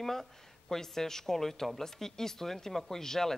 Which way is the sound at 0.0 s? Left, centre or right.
Centre.